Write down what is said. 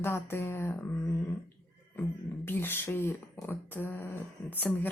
Дати більший от цим.